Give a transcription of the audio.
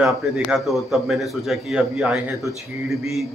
आपने देखा तो तब मैंने सोचा कि अभी आए हैं तो छीड़ भी